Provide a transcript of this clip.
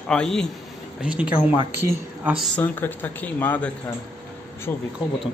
Aí a gente tem que arrumar aqui a sanca que tá queimada, cara. Deixa eu ver qual o botão.